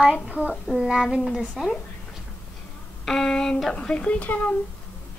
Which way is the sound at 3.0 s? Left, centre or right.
Centre.